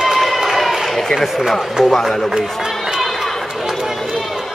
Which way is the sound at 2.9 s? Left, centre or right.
Centre.